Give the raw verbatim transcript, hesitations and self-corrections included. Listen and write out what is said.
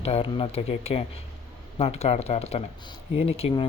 ಟೈರ್ನ ತೆಗೆಯೋಕ್ಕೆ ನಾಟಕ ಆಡ್ತಾ ಇರ್ತಾನೆ. ಏನಕ್ಕೆ ಹಿಂಗೆ?